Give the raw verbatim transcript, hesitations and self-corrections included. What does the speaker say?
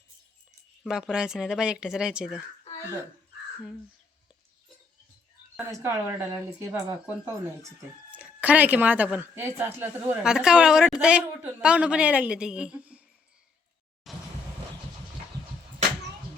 बापू राहायचं नाही तर बाई एकट्याच राहायचे ते. बरं. काळ ओरडायला लागले की बाबा कोण पाहुणे यायचे ते. खरं आहे की मग आता पण यायचं असलं तर ओरड. आता कावळा ओरडतंय, पाहुणं पण यायला लागले ते की.